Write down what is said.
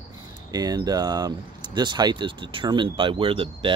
And this height is determined by where the bed